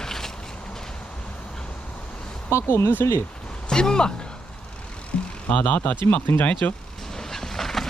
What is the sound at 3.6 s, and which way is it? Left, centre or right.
Speech, centre.